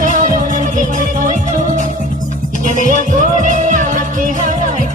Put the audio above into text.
ಯಾರೋ ನನಗೆ ಮರೆತೋಯ್ತು, ಎದೆಯ ಗೋಡೆಯ ಹಕ್ಕಿ ಹಾರಾಯ್ತು.